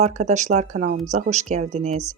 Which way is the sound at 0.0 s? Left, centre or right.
Right.